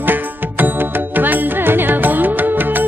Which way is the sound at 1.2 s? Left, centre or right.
Right.